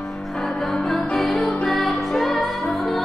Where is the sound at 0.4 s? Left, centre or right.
Centre.